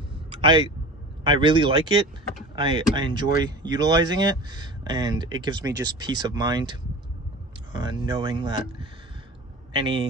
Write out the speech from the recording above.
I really like it. I enjoy utilizing it, and it gives me just peace of mind knowing that any